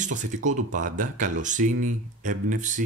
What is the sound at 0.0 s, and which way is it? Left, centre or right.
Speech, centre.